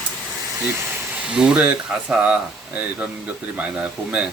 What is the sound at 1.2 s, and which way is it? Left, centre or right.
Speech, centre.